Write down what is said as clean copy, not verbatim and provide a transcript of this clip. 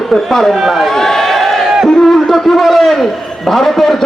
পারেন নাই। তিনি উল্টো কি বলেন? ভারতের।